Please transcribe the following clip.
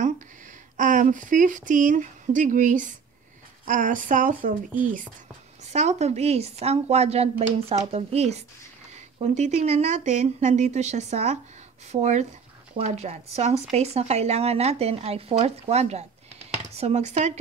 15 degrees south of east. South of east. Saan quadrant ba yung south of east? Kung titingnan natin, nandito siya sa fourth quadrant. So, ang space na kailangan natin ay fourth quadrant. So, mag-start